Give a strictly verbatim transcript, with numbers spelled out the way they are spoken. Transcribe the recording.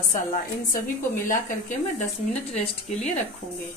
मसाला, इन सभी को मिला करके मैं दस मिनट रेस्ट के लिए रखूंगी।